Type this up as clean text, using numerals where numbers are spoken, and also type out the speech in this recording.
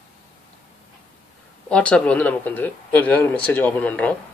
வாட்ஸ்அப்பில் வந்து நமக்கு வந்து ஏதாவது ஒரு மெசேஜ் ஓப்பன் பண்ணுறோம்.